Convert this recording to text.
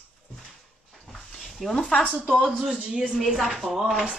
Eu não faço todos os dias mesa posta.